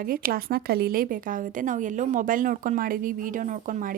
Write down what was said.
ಕ್ಲಾಸ್ನ ಕಲೀಲೇಬೇಕಾಗುತ್ತೆ. ನಾವು ಎಲ್ಲೋ ಮೊಬೈಲ್ ನೋಡ್ಕೊಂಡು ಮಾಡಿದ್ವಿ, ವೀಡಿಯೋ ನೋಡ್ಕೊಂಡು ಮಾಡಿದ್ವಿ.